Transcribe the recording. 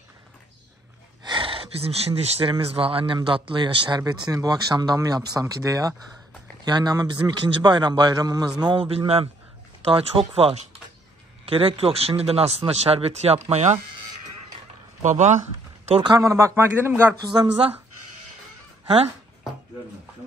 Bizim şimdi işlerimiz var. Annem tatlı ya şerbetini bu akşamdan mı yapsam ki de ya. Yani ama bizim ikinci bayramımız ne ol bilmem. Daha çok var. Gerek yok şimdiden aslında şerbeti yapmaya. Baba, Doruk Harman'a bakmaya gidelim mi karpuzlarımıza? He?